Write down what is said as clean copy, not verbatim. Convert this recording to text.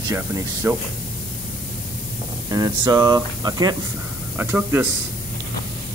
Japanese silk. And it's, I took this.